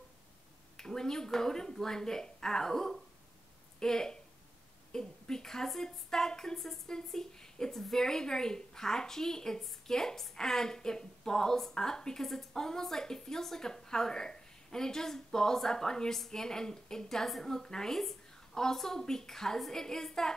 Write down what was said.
When you go to blend it out, it because it's that consistency, it's very, very patchy. It skips and it balls up because it's almost like it feels like a powder, and it just balls up on your skin and it doesn't look nice. Also, because it is that